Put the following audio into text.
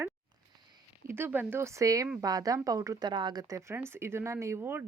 ಇದು ಬಂದು ಸೇಮ್ ಬಾದಾಮ್ ಪೌಡ್ರ್ ಥರ ಆಗುತ್ತೆ ಫ್ರೆಂಡ್ಸ್. ಇದನ್ನು ನೀವು.